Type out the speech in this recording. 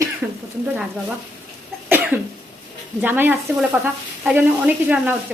প্রচণ্ড ঝাঁজ বাবা, জামাই আসছে বলে কথা, তাই জন্য অনেক কিছু রান্না হচ্ছে।